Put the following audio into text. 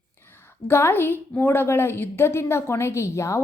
ಗಾಳಿ ಮೋಡಗಳ ಯುದ್ಧದಿಂದ ಕೊನೆಗೆ ಯಾವ